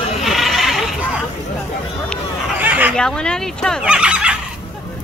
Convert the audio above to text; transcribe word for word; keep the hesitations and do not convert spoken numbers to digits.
They're yelling at each other.